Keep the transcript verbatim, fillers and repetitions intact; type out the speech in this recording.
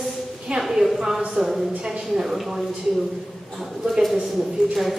Can't be a promise or an intention that we're going to uh, look at this in the future. I